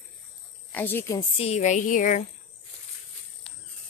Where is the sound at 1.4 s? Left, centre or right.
Left.